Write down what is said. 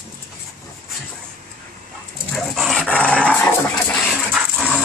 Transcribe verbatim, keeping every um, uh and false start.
(no speech)